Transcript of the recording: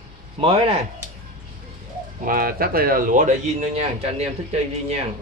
Mới này. Mà chắc đây là lũa để zin thôi nha, cho anh em thích chơi zin nha.